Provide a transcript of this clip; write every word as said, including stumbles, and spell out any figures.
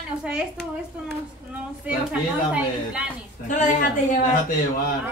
O sea, esto, esto no, no sé, o sea, no está en mis planes. Solo déjate llevar. Déjate llevar.